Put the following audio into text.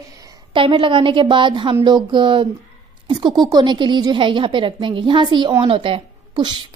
Timer लगाने के बाद हम लोग इसको कुक होने के लिए जो है यहाँ पे रख देंगे। यहाँ से ये ऑन होता है, पुश।